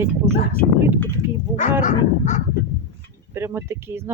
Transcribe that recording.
Пожовтів, влітку такий був гарний. Прямо такий, знаєте.